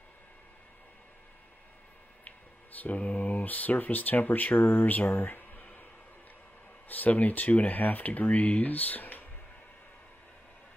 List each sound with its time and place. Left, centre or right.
2.2 s speech: left
6.9 s speech: left